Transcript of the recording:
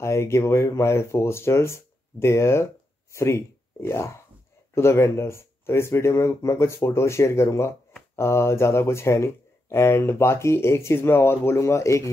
I give away my posters there free, yeah, to the vendors. तो इस video में मैं कुछ फोटो शेयर करूँगा, ज़्यादा कुछ है नहीं। एंड बाकी एक चीज़ मैं और बोलूँगा, एक।